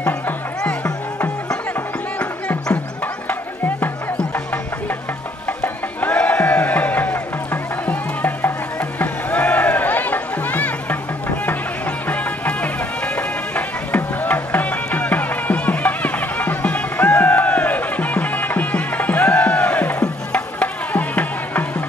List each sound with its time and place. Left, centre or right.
0.6 s music: centre
3.3 s music: left
5.6 s music: left
12.1 s music: left